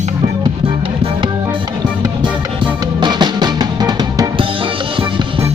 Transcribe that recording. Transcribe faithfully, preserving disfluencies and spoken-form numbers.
(no speech)